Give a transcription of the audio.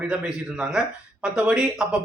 தான் பேசிகிட்டு இருந்தாங்க. மற்றபடி அப்போ.